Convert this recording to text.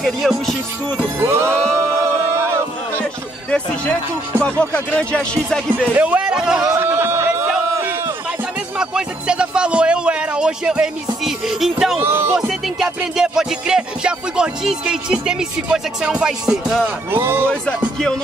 Queria o X tudo. Eu não deixo desse jeito, com a boca grande é X Egg. Eu era gordinho, esse é o Free, mas a mesma coisa que César falou, eu era, hoje eu MC. Então, você tem que aprender, pode crer? Já fui gordinho, skatista, MC, coisa que você não vai ser. Coisa que eu não.